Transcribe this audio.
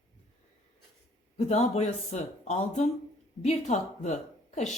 Gıda boyası aldım. Bir tatlı kaşığı.